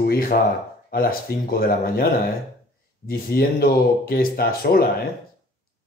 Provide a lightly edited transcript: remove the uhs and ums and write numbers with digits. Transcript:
Hija a las 5 de la mañana, ¿eh? Diciendo que está sola, ¿eh?